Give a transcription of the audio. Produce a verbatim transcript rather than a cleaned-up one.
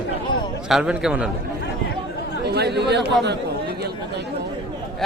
ছাড়বেন কেমন হলো?